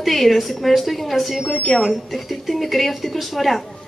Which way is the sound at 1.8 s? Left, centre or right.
Centre.